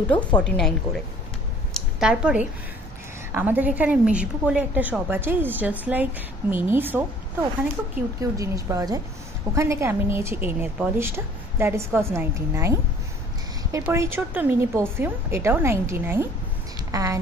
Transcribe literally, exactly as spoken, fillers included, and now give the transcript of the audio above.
দুটো forty nine করে। তারপরে আমাদের এখানে মিশবু বলে একটা শপ আছে, is just like Miniso. তো ওখানে খুব কিউট কিউট জিনিস পাওয়া যায়। ওখান থেকে আমি নিয়েছি এই nail পলিশটা, that is cost ninety nine. এরপর এই ছোট্ট মিনি পারফিউম, এটাও ninety nine. And.